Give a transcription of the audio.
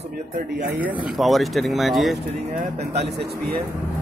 175 DI है, power steering में है जी। स्टीयरिंग है, 45 HP है।